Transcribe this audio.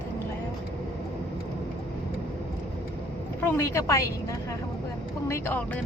ถึงแล้ว พรุ่งนี้ก็ไปอีกนะคะเพื่อนๆพรุ่งนี้ก็ออกเดิน